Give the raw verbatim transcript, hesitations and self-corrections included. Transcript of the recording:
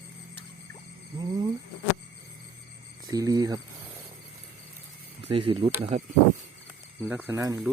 โอ้ย ซีรีครับ ใส่สีรุดนะครับ ลักษณะนี้รุด